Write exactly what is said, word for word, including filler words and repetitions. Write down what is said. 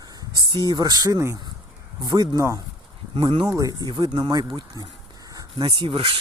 З цієї вершини видно минуле і видно майбутнє. На цій вершині.